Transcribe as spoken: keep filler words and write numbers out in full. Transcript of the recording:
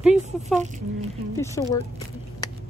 Piece of something. Mm-hmm. This should work.